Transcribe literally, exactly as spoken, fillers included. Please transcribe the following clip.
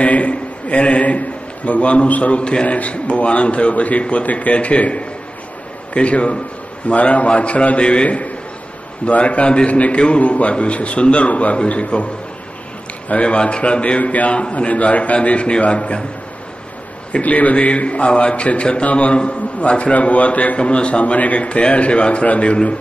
એને ભગવાનનું સ્વરૂપથી એને બહુ આનંદ થયો. પછી પોતે કહે છે કે છે મારા વાછરા દેવે દ્વારકાધીશને કેવું રૂપ આપ્યું છે, સુંદર રૂપ આપ્યું છે. કહો હવે વાછરા દેવ ક્યાં અને દ્વારકાધીશની વાત ક્યાં? એટલી બધી આ વાત છે. છતાં પણ વાછરા બુવા તો એકમનો સામાન્ય કંઈક થયા છે વાછરા દેવનું.